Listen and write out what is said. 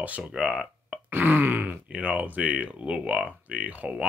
Also got, you know, the Lua, the